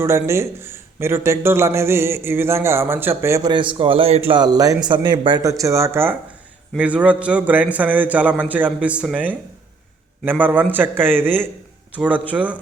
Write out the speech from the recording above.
చూడండి, మీరు టెక్ డోర్లు అనేది ఈ విధంగా మంచిగా పేపర్ వేసుకోవాలి. ఇట్లా లైన్స్ అన్నీ బయట వచ్చేదాకా మీరు చూడొచ్చు. గ్రైండ్స్ అనేది చాలా మంచిగా అనిపిస్తున్నాయి. నెంబర్ 1 చెక్క ఇది చూడొచ్చు.